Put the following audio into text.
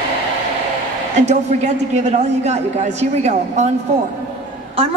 And don't forget to give it all you got, you guys. Here we go, on four. I'm